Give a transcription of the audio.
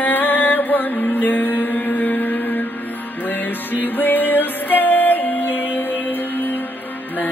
I wonder where she will stay.